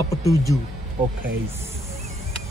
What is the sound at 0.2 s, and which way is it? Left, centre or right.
Speech, centre.